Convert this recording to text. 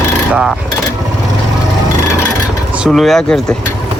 Da. Suluya girdi.